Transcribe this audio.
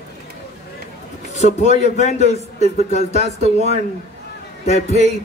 Support your vendors is because that's the one that pay